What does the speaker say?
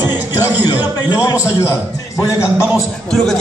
Tranquilo, lo vamos a ayudar. Voy acá, vamos, tú lo que